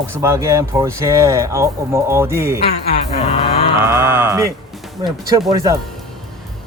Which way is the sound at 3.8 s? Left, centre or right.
Centre.